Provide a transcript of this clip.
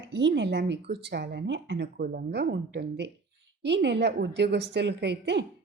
ఈ నెల మీకు చాలానే అనుకూలంగా ఉంటుంది. ఈ నెల ఉద్యోగస్తులకైతే